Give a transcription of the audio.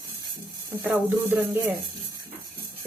ಒಂಥರ ಉದುರು ಉದ್ರಂಗೆ.